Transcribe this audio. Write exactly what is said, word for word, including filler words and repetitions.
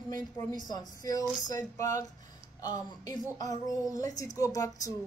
Promise and fail, setback, um, evil arrow, let it go back to.